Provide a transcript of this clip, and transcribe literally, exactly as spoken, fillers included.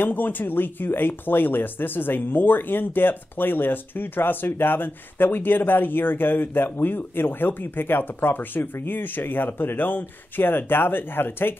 I'm going to link you a playlist. This is a more in-depth playlist to dry suit diving that we did about a year ago that we it'll help you pick out the proper suit for you, show you how to put it on, show you how to dive it, how to take